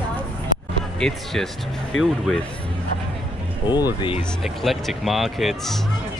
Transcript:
It's just filled with all of these eclectic markets.